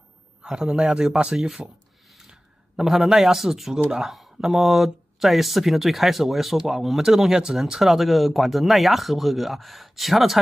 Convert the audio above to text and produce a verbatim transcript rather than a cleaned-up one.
啊，它的耐压只有八十一伏，那么它的耐压是足够的啊。那么在视频的最开始我也说过啊，我们这个东西只能测到这个管子耐压合不合格啊，其他的参。